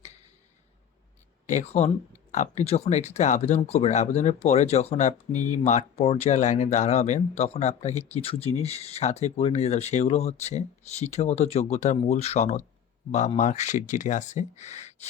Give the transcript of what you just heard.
এখন আপনি যখন এটিতে আবেদন করবেন, আবেদনের পরে যখন আপনি মাঠ পর্যায়ে লাইনে দাঁড়াবেন, তখন আপনাকে কিছু জিনিস সাথে করে নিয়ে যেতে হবে। সেগুলো হচ্ছে শিক্ষাগত যোগ্যতার মূল সনদ বা মার্কশিট যেটি আছে।